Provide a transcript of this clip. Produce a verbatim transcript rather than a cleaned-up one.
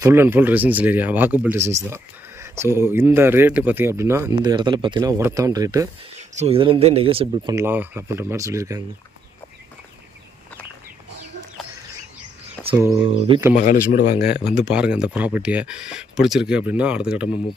Full and full residential area, walkable distance தான். So இந்த rate பார்த்திங்க அப்படின்னா இந்த இடத்துல பார்த்தீங்கன்னா ஒர்த்தான ரேட்டு. ஸோ இதுலேருந்தே நெகோசியபிள் பண்ணலாம் அப்படின்ற மாதிரி சொல்லியிருக்காங்க. ஸோ வீட்டில் மகாலட்சுமியோட வாங்க, வந்து பாருங்கள் அந்த ப்ராப்பர்ட்டியை. பிடிச்சிருக்கு அப்படின்னா அடுத்த கட்டமாக மூவ்.